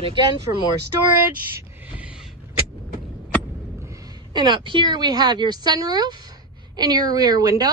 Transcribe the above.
Again, for more storage. And up here we have your sunroof and your rear window.